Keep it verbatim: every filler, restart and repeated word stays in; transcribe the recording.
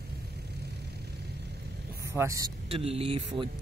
First leaf.